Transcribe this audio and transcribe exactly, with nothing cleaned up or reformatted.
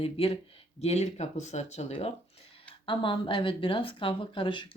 Bir gelir kapısı açılıyor. Ama evet, biraz kafa karışıklığı.